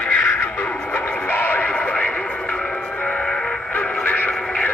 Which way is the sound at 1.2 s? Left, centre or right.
Left.